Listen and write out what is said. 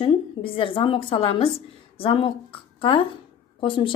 Біздер замок саламыз. Замокқа қосымша.